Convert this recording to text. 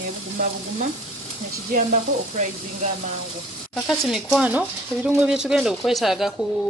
Ebugumabuguma nekigiyambako okurisinga amangu. Kakati mikwano, ebirungo bye tugenda okwetaaga ku.